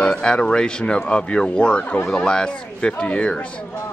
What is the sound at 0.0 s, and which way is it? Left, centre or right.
Speech, centre.